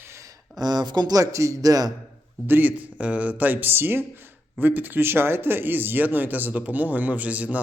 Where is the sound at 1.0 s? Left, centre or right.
Right.